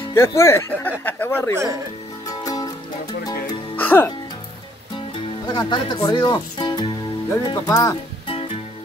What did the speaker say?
¿Qué fue? Arriba. Voy a cantar este corrido. Yo y mi papá.